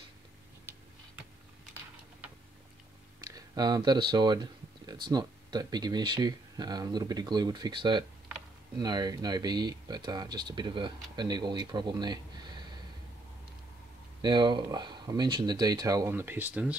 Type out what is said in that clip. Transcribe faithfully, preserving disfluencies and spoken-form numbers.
Um, that aside, it's not that big of an issue. Um, a little bit of glue would fix that. No, no biggie, but uh, just a bit of a, a niggly problem there. Now, I mentioned the detail on the pistons.